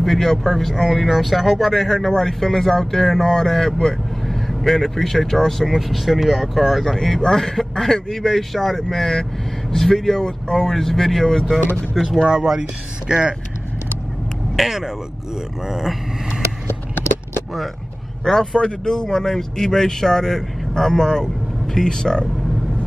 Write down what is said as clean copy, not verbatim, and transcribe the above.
Video purpose only, you know what I'm saying? I hope I didn't hurt nobody's feelings out there and all that, but man, appreciate y'all so much for sending y'all cards. I am eBay shot it, man. This video is over. This video is done. Look at this wide body scat. And that look good, man. But without further ado, my name is eBay Shot It. I'm out. Peace out.